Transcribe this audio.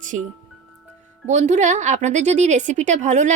বন্ধুরা, আপনাদের যদি রেসিপিটা ভালো লাগে।